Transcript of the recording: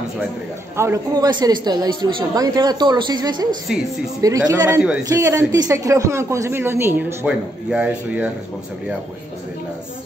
Se va a entregar. Ahora, ¿cómo va a ser esto la distribución? ¿Van a entregar todos los 6 meses? Sí. Pero ¿qué garantiza que lo van a consumir los niños? Bueno, ya eso ya es responsabilidad pues de las